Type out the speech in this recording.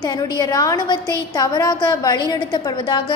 தன்னுடைய இராணுவத்தை தவறாக வழிநடத்தப்படுவதாக.